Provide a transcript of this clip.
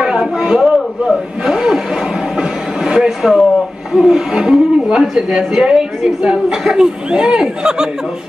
Blow, blow. No. Crystal. Watch it, Desi. Burn yourself. Hey. Hey, no.